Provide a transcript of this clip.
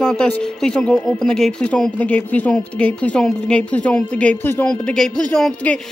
Not this. Please don't go open the gate. Please don't open the gate. Please don't open the gate. Please don't open the gate. Please don't open the gate. Please don't open the gate. Please don't open the gate.